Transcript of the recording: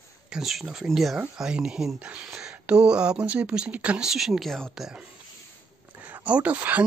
Constitution of India, आईन हिंद। तो आप उनसे ये पूछते हैं कि कॉन्स्टिट्यूशन क्या होता है। Out of